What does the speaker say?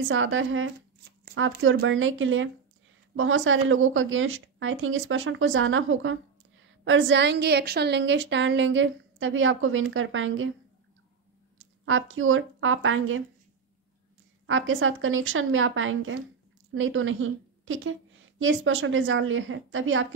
ज़्यादा है आपकी ओर बढ़ने के लिए। बहुत सारे लोगों का against I think इस पर्सन को जाना होगा, पर जाएंगे, एक्शन लेंगे, स्टैंड लेंगे, तभी आपको विन कर पाएंगे। आपकी ओर आ पाएंगे, आपके साथ कनेक्शन में आ पाएंगे, नहीं तो नहीं, ठीक है। ये इस पर्सन ने जान लिया है, तभी आपकी।